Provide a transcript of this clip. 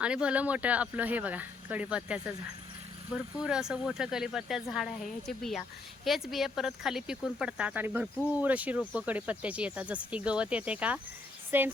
आणि भलं मोठं आपलं हे बघा कढीपत्त्याचं झाड, भरपूर असं मोठं कढीपत्त्याचं झाड आहे. ह्याचे बिया, हेच बिया परत खाली पिकून पडतात आणि भरपूर अशी रोपं कढीपत्त्याची येतात. जसं की गवत येते का, सेम.